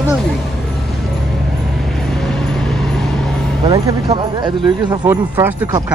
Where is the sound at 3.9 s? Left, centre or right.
Centre.